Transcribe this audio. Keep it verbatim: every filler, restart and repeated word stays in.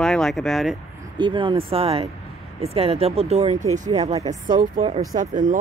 I like about it, even on the side, it's got a double door in case you have like a sofa or something.